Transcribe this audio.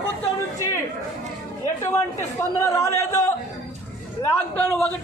ప్రభుత్వం నుంచి ఎటువంటి స్పందన రాలేదు. లాక్డౌన్ ఒకటి.